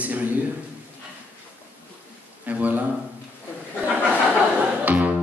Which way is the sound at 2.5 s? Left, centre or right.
Right.